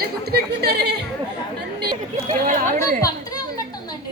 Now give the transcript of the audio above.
గుర్తుపెట్టుకుంటారే అన్ని. పక్కనే ఉన్నట్టుందండి.